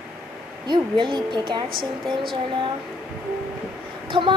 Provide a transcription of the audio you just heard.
You really pickaxing things right now? Come on.